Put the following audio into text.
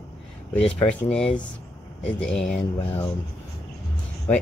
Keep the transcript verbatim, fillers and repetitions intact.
Who this person is, and well, wait.